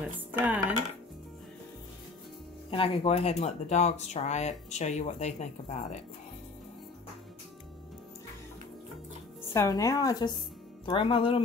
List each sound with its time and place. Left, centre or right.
0.0 s speech: centre
2.7 s speech: centre
9.5 s speech: centre